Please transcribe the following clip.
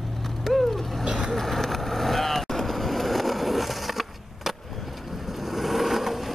Woo!